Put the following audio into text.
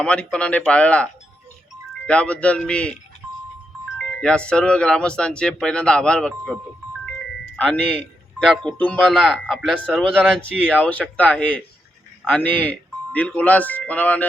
प्रामाणिकपणाने पाळला, त्याबद्दल मी या सर्व ग्रामस्थांचे पहिल्यांदा आभार व्यक्त करतो आणि त्या कुटुंबाला आपल्या सर्वजणांची आवश्यकता आहे आणि दिलखुलासपणाने.